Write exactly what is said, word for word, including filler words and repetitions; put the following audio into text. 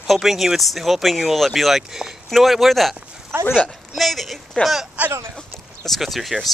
Hoping he would, hoping he will be like, you know what, wear that. Wear I think that. Yeah. maybe, but I don't know. Let's go through here.